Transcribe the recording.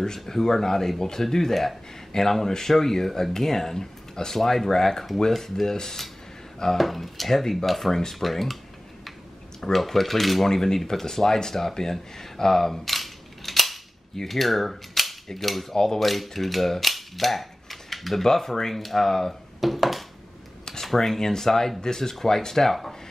Who are not able to do that. And I want to show you again a slide rack with this heavy buffering spring real quickly. We won't even need to put the slide stop in. You hear it goes all the way to the back. The buffering spring inside, this is quite stout.